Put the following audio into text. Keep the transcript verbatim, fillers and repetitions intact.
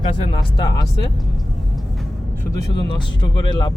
কাছে নাস্তা আছে, শুধু শুধু নষ্ট করে লাভ।